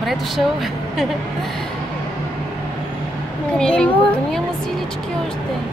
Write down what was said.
Добре дошъл. Миленькото, няма силички още.